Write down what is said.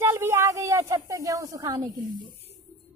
भी आ गई है छत पे गेहूं सुखाने के लिए।